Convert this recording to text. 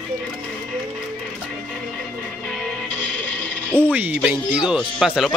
Uy, 22. Pásalo,